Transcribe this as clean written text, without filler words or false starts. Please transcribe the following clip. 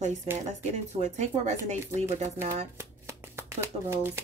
Placement. Let's get into it. Take what resonates, leave what does not. Put the roles